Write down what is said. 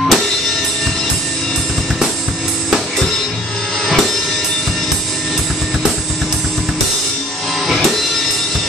(no speech)